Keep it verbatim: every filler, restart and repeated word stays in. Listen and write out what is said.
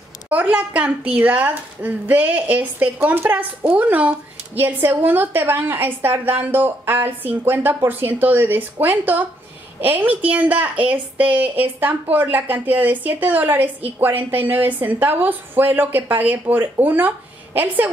Por la cantidad de este compras uno y el segundo te van a estar dando al cincuenta por ciento de descuento. En mi tienda este, están por la cantidad de siete dólares y cuarenta y nueve centavos. Fue lo que pagué por uno. El segundo.